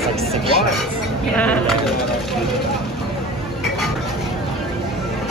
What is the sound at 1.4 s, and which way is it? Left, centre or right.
Speech, centre.